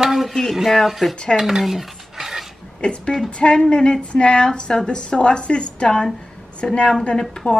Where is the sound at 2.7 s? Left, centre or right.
Centre.